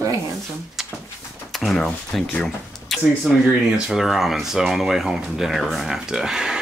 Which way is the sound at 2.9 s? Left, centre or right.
Centre.